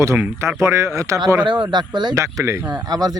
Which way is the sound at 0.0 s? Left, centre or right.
Right.